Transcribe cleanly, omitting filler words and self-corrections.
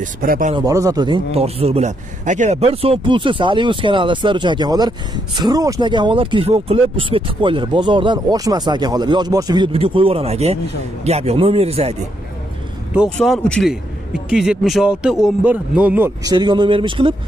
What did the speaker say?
Propani bor, зато deng, to'g'risi zo'r bo'ladi. Akalar, bir so'm pulsiz Alius kanalida sizlar uchun akaxonlar, срочно akaxonlar telefon qilib, успеть qilib qo'yinglar. Bozordan oshmasin akaxonlar. Iloji boricha video bugun qo'yib yuboraman aka. Gap yo'q, nomeringizni ayting. 93 276 11 00. Ishlaydigan nomerimiz qilib.